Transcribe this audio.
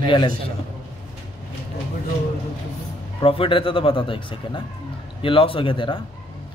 Realisation. Profit रहता तो बताता एक सेकेंड ना। ये लॉस हो गया तेरा।